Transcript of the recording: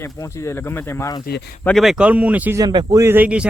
પહોંચી જાય એટલે ગમે ત્યાં મારણ થઈ જાય. બાકી ભાઈ, કલમુની સિઝન ભાઈ પૂરી થઈ ગઈ છે.